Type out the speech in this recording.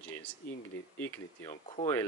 Ignition Coil.